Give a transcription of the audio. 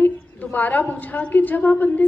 दोबारा पूछा कि जब आप अंधे।